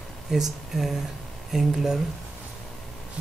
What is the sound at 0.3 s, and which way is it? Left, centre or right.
Speech, centre.